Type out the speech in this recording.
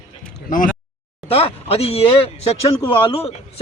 నమస్తే. అది ఏ సెక్షన్కు వాళ్ళు.